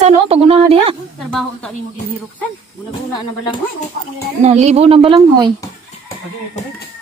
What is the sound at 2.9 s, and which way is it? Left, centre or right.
Speech, centre.